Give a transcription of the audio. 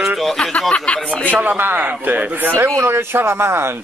Io e Giorgio faremo un C'ha l'amante, è uno che c'ha l'amante.